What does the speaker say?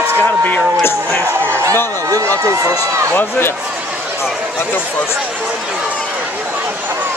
It's got to be earlier than last year. No, it was October 1st. Was it? Yeah. October 1st.